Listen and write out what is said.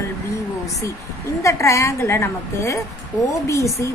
BOC. இந்த ட்ரையாங்கிளில் நமக்கு OBC.